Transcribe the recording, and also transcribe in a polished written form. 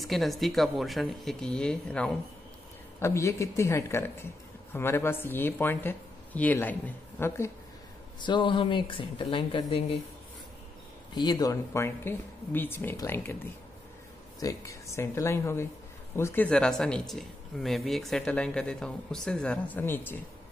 इसके नज़दीक का पोर्शन एक ये राउंड। अब ये कितनी हाइट का रखें, हमारे पास ये पॉइंट है, ये लाइन है। ओके, सो हम एक सेंटर लाइन कर देंगे, ये दोनों पॉइंट के बीच में एक लाइन कर दी तो एक सेंटर लाइन हो गई। उसके ज़रा सा नीचे मैं भी एक सेंटर लाइन कर देता हूँ, उससे ज़रा सा नीचे।